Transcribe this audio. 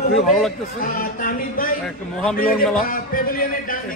খুবই ভালো লাগতেছে, একটা মহামিলন মেলা।